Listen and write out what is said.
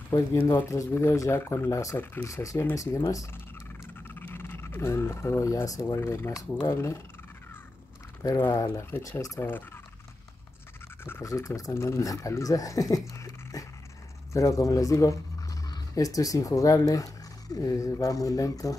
Pues viendo otros videos ya con las actualizaciones y demás, el juego ya se vuelve más jugable. Pero a la fecha esta, que por cierto me están dando una paliza. Pero como les digo, esto es injugable, va muy lento.